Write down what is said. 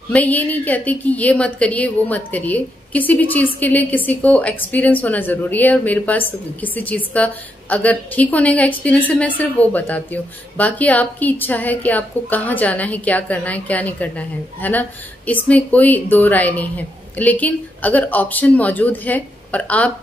मैं ये नहीं कहती कि ये मत करिए वो मत करिए, किसी भी चीज़ के लिए किसी को एक्सपीरियंस होना ज़रूरी है और मेरे पास किसी चीज़ का अगर ठीक होने का एक्सपीरियंस है मैं सिर्फ वो बताती हूँ, बाकी आपकी इच्छा है कि आपको कहाँ जाना है, क्या करना है, क्या नहीं करना है, है ना, इसमें कोई दो राय नहीं है। लेकिन अगर ऑप्शन मौजूद है और आप